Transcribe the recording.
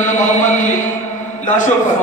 मोहम्मद की लाशों पर।